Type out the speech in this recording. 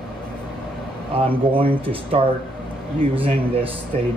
I'm going to start using this stage.